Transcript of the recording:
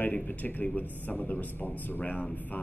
Particularly with some of the response around.